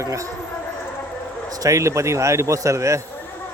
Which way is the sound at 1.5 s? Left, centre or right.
Right.